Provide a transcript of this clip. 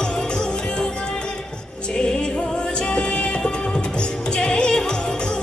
जय हो जय हो जय हो.